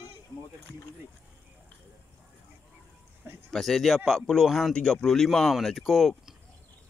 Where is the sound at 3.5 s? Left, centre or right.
Centre.